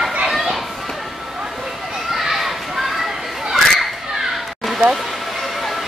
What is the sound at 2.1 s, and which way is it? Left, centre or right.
Children playing, centre.